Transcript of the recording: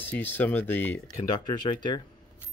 See some of the conductors right there?